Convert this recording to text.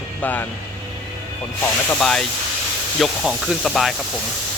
บาน ขนของได้สบาย ยกของขึ้นสบายครับผม